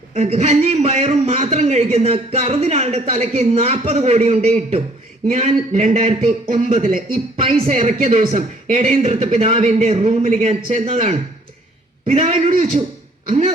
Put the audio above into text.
കഞ്ഞിയും പയറും മാത്രം കഴിക്കുന്ന കർദിനാളുടെ തലയ്ക്ക് 40 കോടി കൊണ്ടേ ഇട്ടു. ഞാൻ 2009 ഈ പൈസ ഇറക്കിയ ദിവസം എടയന്ത്രത്ത് പിതാവിന്റെ റൂമിൽ ഞാൻ ചെന്നതാണ്. പിതാവിനോട് ചോദിച്ചു, അങ്ങ്